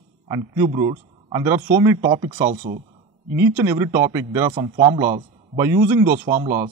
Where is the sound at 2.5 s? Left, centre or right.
Right.